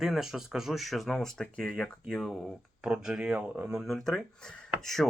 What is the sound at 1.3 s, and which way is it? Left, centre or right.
Speech, centre.